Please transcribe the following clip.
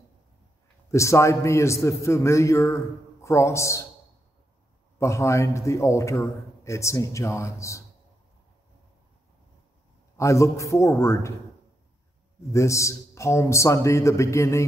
Beside me is the familiar cross behind the altar at St. John's. I look forward this Palm Sunday, the beginning